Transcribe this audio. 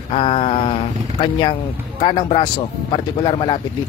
kanyang kanang braso, partikular malapit dito.